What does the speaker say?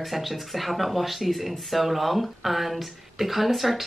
Extensions because I have not washed these in so long and they kind of start to